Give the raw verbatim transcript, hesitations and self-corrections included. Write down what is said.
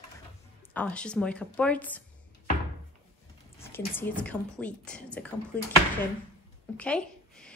Oh, it's just more cupboards. As you can see, it's complete. It's a complete kitchen. Okay.